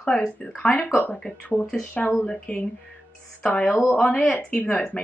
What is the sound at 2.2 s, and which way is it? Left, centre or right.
Speech, centre.